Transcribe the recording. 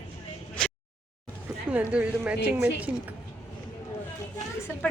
ನಂದು ಇವಳ್ದು matching matching. ಸ್ವಲ್ಪ.